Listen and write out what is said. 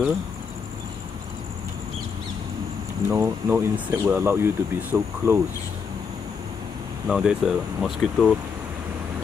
No insect will allow you to be so close. Now there's a mosquito.